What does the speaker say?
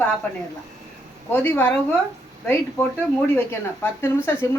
Of பண்ணிடலாம். கொதி வரவும் வெயிட் போட்டு மூடி வைக்கணும். 10 நிமிஷம் சிம்மில்.